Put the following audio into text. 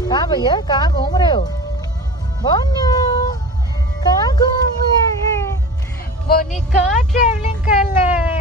कहाँ भैया, कहाँ घूम रहे हो? बोनू कहाँ घूम रहे हैं? बोनी कहाँ ट्रेवलिंग कर रहा है?